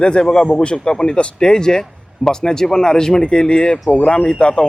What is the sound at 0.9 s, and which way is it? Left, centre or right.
Speech, left.